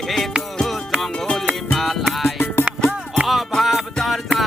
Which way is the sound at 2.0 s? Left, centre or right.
Centre.